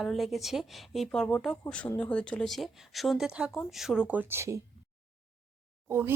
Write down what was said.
লেগেছে। এই পর্বটাও খুব সুন্দর হতে চলেছে, শুনতে থাকুন। শুরু করছি। অভি।